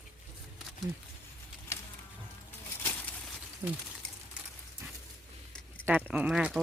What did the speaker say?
ตัดออกมาก็